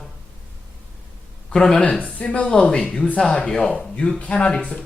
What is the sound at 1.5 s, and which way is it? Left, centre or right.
Speech, centre.